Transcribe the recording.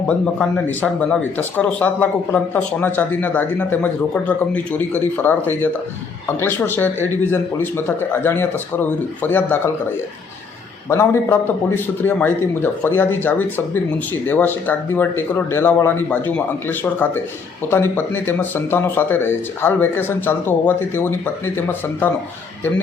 બંધ મકાનને નિશાન બનાવી તસ્કરો 7 લાખ ઉપરાંતના સોના ચાંદીના દાગીના તેમજ રોકડ રકમની ચોરી કરી ફરાર થઈ જતા અંકલેશ્વર શહેર એ ડિવિઝન પોલીસ મથકે અજાણ્યા તસ્કરો વિરુદ્ધ ફરિયાદ દાખલ કરાઈ હતી. બનાવની પ્રાપ્ત પોલીસ સૂત્રીય માહિતી મુજબ, ફરિયાદી જાવીદ શબ્બીર મુનશી, રહેવાસી કાગદીવાડ ટેકરો, ડેલાવાળાની બાજુમાં, અંકલેશ્વર ખાતે પોતાની પત્ની તેમજ સંતાનો સાથે રહે છે. હાલ વેકેશન ચાલતું હોવાથી તેઓની પત્ની તેમજ સંતાનો તેમની